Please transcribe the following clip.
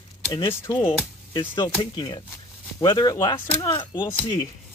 And this tool is still taking it. Whether it lasts or not, we'll see.